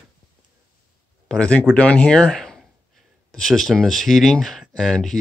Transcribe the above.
But I think we're done here. The system is heating, and he